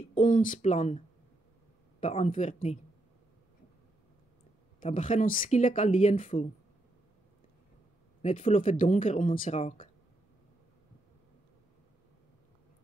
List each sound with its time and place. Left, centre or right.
0.1 s speech: centre
4.7 s speech: centre
8.2 s speech: centre